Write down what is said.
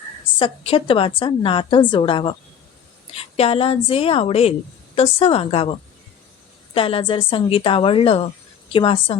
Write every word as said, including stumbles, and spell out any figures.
सख्यत्वाचं नातं जोडावं. त्याला जे आवडेल तसं वागावं. त्याला जर संगीत आवडलं किंवा सं.